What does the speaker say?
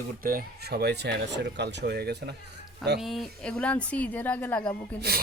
ঘুরতে সবাই চেহারা সেরকম কালচে হয়ে গেছে না? আমি এগুলো আনছি ঈদের আগে লাগাবো কিন্তু।